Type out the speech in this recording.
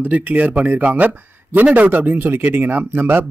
வந்துட்டு கிளியர் பண்ணியிருக்காங்க. என்ன டவுட் அப்படின்னு சொல்லி கேட்டிங்கன்னா, நம்ம